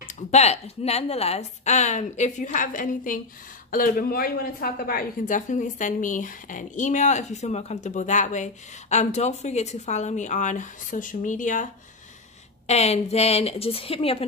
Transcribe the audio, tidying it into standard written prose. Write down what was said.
But nonetheless, if you have anything a little bit more you want to talk about, you can definitely send me an email if you feel more comfortable that way. Don't forget to follow me on social media, and then just hit me up in